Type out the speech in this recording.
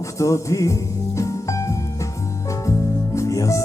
В тобі. Я.